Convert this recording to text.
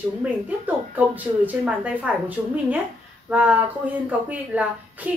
Chúng mình tiếp tục cộng trừ trên bàn tay phải của chúng mình nhé. Và cô Hiên có quy định là khi